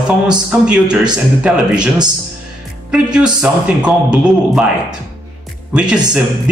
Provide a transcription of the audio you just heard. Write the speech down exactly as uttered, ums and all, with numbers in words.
Phones, computers and televisions produce something called blue light, which is a